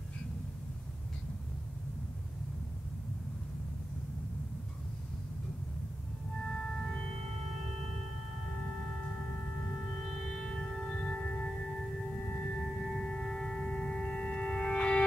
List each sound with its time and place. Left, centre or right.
6.5 s music: centre
9.8 s music: centre; by 11.5 s left
12.6 s music: centre